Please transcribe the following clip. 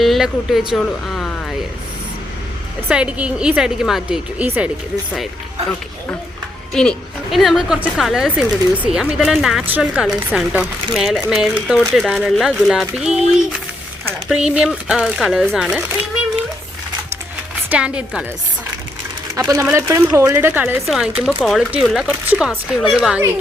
എല്ലാം കൂട്ടി വെച്ചോളൂ. ആ യെസ്, സൈഡിക്ക്, ഈ സൈഡിക്ക് മാറ്റി വയ്ക്കും, ഈ സൈഡിക്ക്, this സൈഡിക്ക്. ഓക്കെ. ആ, ഇനി നമുക്ക് കുറച്ച് കളേഴ്സ് ഇൻട്രൊഡ്യൂസ് ചെയ്യാം. ഇതെല്ലാം നാച്ചുറൽ കളേഴ്സാണ് കേട്ടോ. മേൽത്തോട്ടിടാനുള്ള ഗുലാബി പ്രീമിയം കളേഴ്സാണ്, സ്റ്റാൻഡേർഡ് കളേഴ്സ്. അപ്പോൾ നമ്മളെപ്പോഴും ഹോളിയുടെ കളേഴ്സ് വാങ്ങിക്കുമ്പോൾ ക്വാളിറ്റി ഉള്ള, കുറച്ച് കോസ്റ്റ്ലി ഉള്ളത് വാങ്ങിക്കുക.